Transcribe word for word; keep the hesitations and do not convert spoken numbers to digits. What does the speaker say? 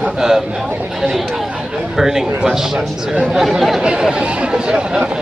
Um, any burning questions? Or?